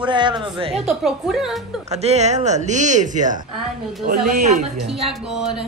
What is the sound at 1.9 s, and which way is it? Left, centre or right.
Speech, right.